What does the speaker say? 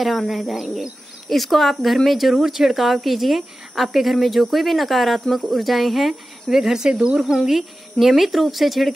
हैरान रह जाएंगे। इसको आप घर में जरूर छिड़काव कीजिए। आपके घर में जो कोई भी नकारात्मक ऊर्जाएं हैं वे घर से दूर होंगी। नियमित रूप से छिड़क।